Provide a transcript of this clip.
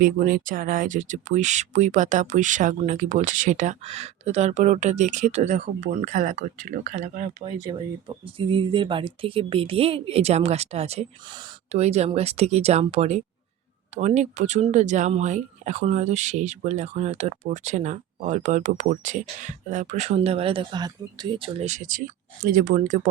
বেগুনের চারা, এই যে হচ্ছে পুঁই পুঁই পাতা, পুঁই শাক নাকি বলছে সেটা। তো তারপর ওটা দেখে তো দেখো বোন খেলা করছিলো। খেলা করার পরে যে দিদিদের বাড়ির থেকে বেরিয়ে এই জাম গাছটা আছে, তো এই জাম গাছ থেকেই জাম পড়ে। তো অনেক প্রচণ্ড জাম হয়, এখন হয়তো শেষ বলে এখন হয়তো আর পড়ছে না, অল্প অল্প পড়ছে। তো তারপরে সন্ধ্যাবেলা দেখো হাত মুখ ধুয়ে চলে এসেছি এই যে বোনকে।